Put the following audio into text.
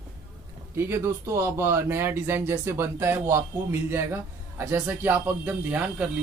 ठीक है दोस्तों, अब नया डिजाइन जैसे बनता है वो आपको मिल जाएगा। जैसा कि आप एकदम ध्यान कर लीजिए।